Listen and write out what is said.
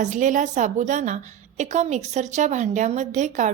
भाजलेला साबुदाणा एका मिक्सरच्या भांड्यामध्ये काढून.